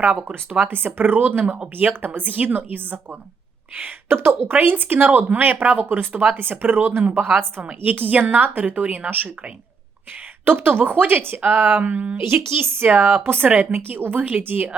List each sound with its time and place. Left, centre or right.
0.6 s a woman's voice: right
4.1 s speech: right
4.5 s a woman's voice: right
5.8 s a woman's voice: right
10.4 s speech: right
12.1 s a woman's voice: right
12.9 s a woman's voice: right